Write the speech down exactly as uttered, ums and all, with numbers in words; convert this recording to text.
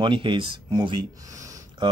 Money Heist movie.